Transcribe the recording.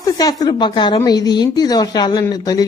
వాస్తుశాస్త్రం ప్రకారం ఇది ఇంటి దోషాలను.